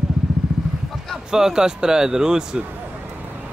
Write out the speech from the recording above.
Fuck strijder, hoe is het?